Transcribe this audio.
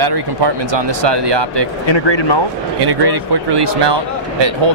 Battery compartments on this side of the optic. Integrated mount? Integrated quick release mount. It holds.